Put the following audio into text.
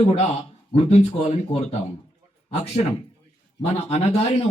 కూడా గుర్తుంచుకోవాలని కోరుతా ఉన్నాం. అక్షరం మన అణగారిన.